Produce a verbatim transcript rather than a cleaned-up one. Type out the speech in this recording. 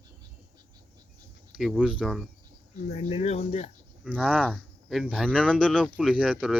কি বুঝতো না। Nine নাইনে ফোন দিয়া। না, এই ধাইনা না দিলেও পুলিশে তোর।